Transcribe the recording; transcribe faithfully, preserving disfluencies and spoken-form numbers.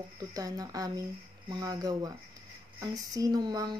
Kabaluktutan ng aming mga gawa. Ang sinumang.